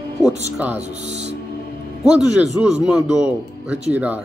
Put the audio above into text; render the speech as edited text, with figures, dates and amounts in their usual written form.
Outros casos. Quando Jesus mandou retirar